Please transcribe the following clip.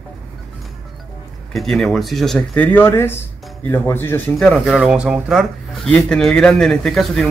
Que tiene bolsillos exteriores y los bolsillos internos, que ahora lo vamos a mostrar. Y este en el grande, en este caso, tiene